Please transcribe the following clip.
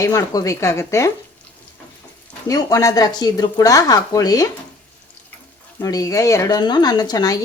ಮಾಡ್ಕೋಬೇಕಾಗತ್ತೆ. ನೀವು ಒಣ ದ್ರಾಕ್ಷಿ ಇದ್ರೂ ಕೂಡ ಹಾಕ್ಕೊಳ್ಳಿ. ನೋಡಿ, ಈಗ ಎರಡನ್ನು ನಾನು ಚೆನ್ನಾಗಿ.